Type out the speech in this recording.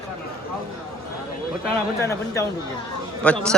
વટાણા 50 ને 55 રૂપિયા.